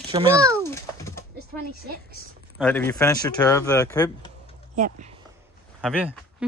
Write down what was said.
Show me them. Whoa. There's 26. Right, have you finished your tour of the coop? Yep. Have you?